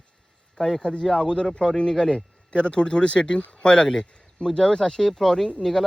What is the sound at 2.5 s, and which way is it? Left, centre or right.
Speech, left.